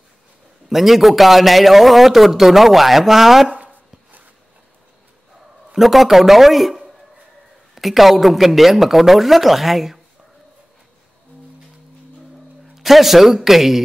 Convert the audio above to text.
Mà như cô cờ này, tôi nói hoài không có hết. Nó có câu đối, cái câu trong kinh điển mà câu đối rất là hay. Thế sự kỳ.